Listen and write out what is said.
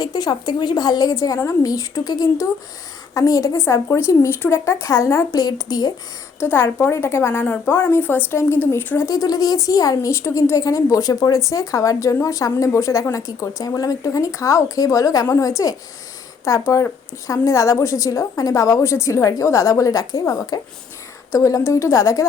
দেখতে সব থেকে বেশি ভালো লেগেছে, কেননা মিষ্টুকে কিন্তু আমি এটাকে সার্ভ করেছি মিষ্টুর একটা খেলনার প্লেট দিয়ে। তো তারপর এটাকে বানানোর পর আমি ফার্স্ট টাইম কিন্তু মিষ্টুর হাতেই তুলে দিয়েছি। আর মিষ্টু কিন্তু এখানে বসে পড়েছে খাওয়ার জন্য। আর সামনে বসে দেখো না কী করছে। আমি বললাম একটুখানি খাও, খেয়ে বলো কেমন হয়েছে। তারপর সামনে দাদা বসেছিল, মানে বাবা বসেছিল আর কি, ও দাদা বলে ডাকে বাবাকে। তো বললাম তুমি একটু দাদাকে।